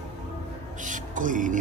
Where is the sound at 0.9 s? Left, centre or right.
Right.